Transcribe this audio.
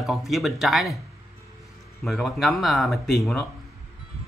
Còn phía bên trái này, mời các bác ngắm mặt tiền của nó.